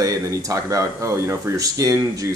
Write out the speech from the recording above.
And then he'd talk about, oh, you know, for your skin, juice.